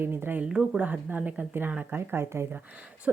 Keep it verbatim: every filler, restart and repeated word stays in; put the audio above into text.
ಏನಿದ್ರೆ ಎಲ್ಲರೂ ಕೂಡ ಹದಿನಾರನೇ ಕಂತಿನ ಹಣಕ್ಕಾಗಿ ಕಾಯ್ತಾ ಇದ್ದಾರೆ. ಸೊ.